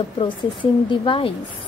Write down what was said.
Processing device.